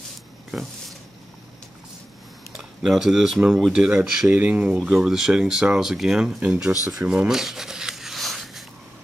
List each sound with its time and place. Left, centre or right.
0.5 s a sound: centre
2.5 s speech: centre
4.8 s speech: centre
6.9 s rub: centre